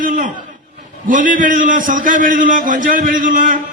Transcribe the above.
ನಾವು ಗೋಧಿ ಬೆಳೆದಿಲ್ಲ, ಸದಕ ಬೆಳೆದಿಲ್ಲ, ಗೊಂಜಾಳ ಬೆಳೆದಿಲ್ಲ.